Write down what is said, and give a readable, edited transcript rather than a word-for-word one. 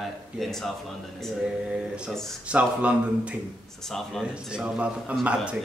In South London. Yeah, so South London thing. It's a South London thing. South London, a mad thing.